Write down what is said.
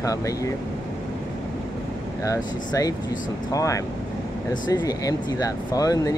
Can't meet you. She saved you some time. And as soon as you empty that phone, then